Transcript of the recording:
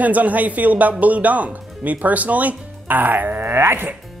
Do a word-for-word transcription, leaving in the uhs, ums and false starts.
Depends on how you feel about blue dong. Me personally, I like it.